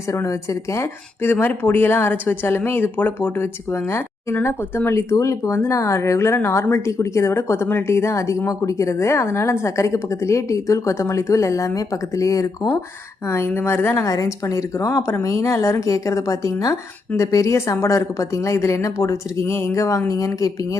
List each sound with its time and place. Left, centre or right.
0.1 s speech: left
1.2 s speech: left
13.9 s speech: left